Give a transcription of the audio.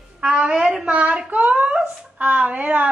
A ver, Marcos. A ver, a